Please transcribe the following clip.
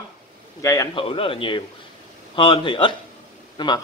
Gây ảnh hưởng rất là nhiều. Hên thì ít nhưng mà.